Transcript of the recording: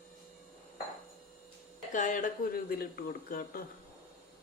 കായയുടെ കുരു ഇതിലിട്ട് കൊടുക്കുക കേട്ടോ.